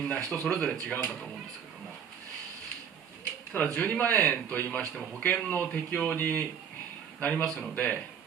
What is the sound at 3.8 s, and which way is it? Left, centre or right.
A man's voice, left.